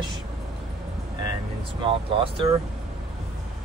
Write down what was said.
And in small cluster.